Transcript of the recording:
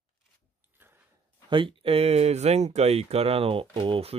はい、前回からの振